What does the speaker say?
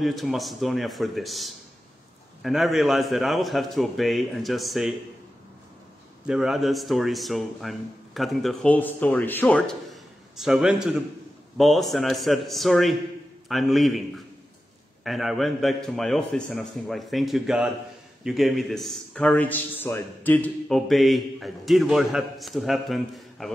You to Macedonia for this. And I realized that I will have to obey and just say, there were other stories, so I'm cutting the whole story short. So I went to the boss and I said, sorry, I'm leaving. And I went back to my office and I was thinking, like, thank you, God. You gave me this courage, so I did obey. I did what has to happen. I